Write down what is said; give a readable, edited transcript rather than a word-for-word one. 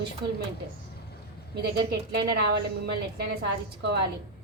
విష్ఫుల్మెంట్. మీ దగ్గరికి ఎట్లయినా రావాలి, మిమ్మల్ని ఎట్లయినా సాధించుకోవాలి.